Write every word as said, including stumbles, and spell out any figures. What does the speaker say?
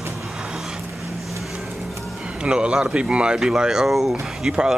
I know a lot of people might be like, oh, you probably